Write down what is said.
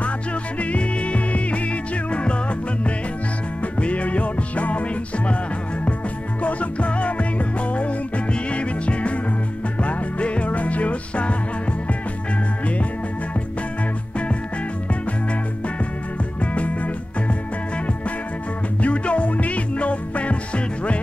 I just need your loveliness, wear your charming smile, 'cause I'm coming home to be with you, right there at your side. Yeah. You don't need no fancy dress.